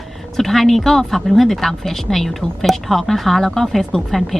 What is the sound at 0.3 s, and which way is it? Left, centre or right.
A woman's voice, centre.